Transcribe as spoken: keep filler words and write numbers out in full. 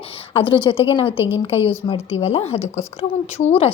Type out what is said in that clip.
ಅದ್ರ ಜೊತೆಗೆ ನಾವು ತೆಂಗಿನಕಾಯಿ ಯೂಸ್ ಮಾಡ್ತೀವಲ್ಲ, ಅದಕ್ಕೋಸ್ಕರ ಒಂಚೂರು.